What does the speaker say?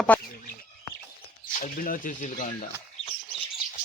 Albino Chirchil Konda.